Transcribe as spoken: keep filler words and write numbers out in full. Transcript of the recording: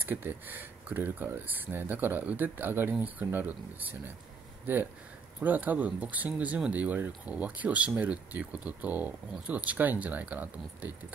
つけてくれるからですね。だから腕って上がりにくくなるんですよね。で、これは多分ボクシングジムで言われるこう脇を締めるっていうこととちょっと近いんじゃないかなと思っていて。